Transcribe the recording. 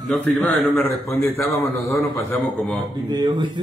No firmaba y no me respondía. Estábamos los dos, nos pasamos como...